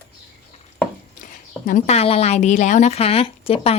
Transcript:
น้ำตาลละลายดีแล้วนะคะ เจ๊ปา